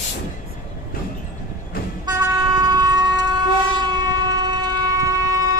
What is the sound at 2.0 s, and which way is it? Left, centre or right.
Vehicle, centre.